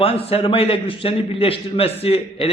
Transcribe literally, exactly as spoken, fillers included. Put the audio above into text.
Yabancı sermaye ile güçlerini birleştirmesi,